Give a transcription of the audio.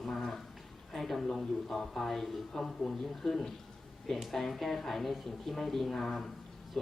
มา ให้ดำรงอยู่ต่อไปหรือเพิ่มพูนยิ่งขึ้น เปลี่ยนแปลงแก้ไขในสิ่งที่ไม่ดีงาม